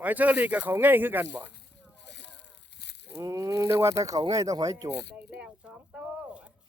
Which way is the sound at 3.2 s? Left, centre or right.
Right.